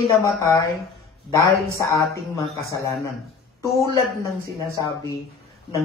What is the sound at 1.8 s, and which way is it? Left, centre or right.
Speech, centre.